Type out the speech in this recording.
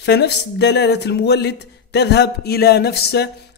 فنفس دلالة المولد تذهب إلى نفس.